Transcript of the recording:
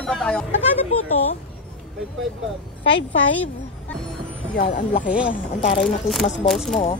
Magkano po to? 5-5, ma'am. 5-5. Yan, ang laki. Ang taray ng Christmas balls mo, oh.